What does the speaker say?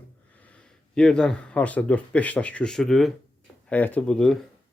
Yerdən harsa 4-5 daş kürsüdür. Həyəti budur.